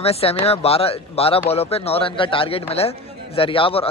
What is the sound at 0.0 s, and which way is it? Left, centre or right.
Speech, centre.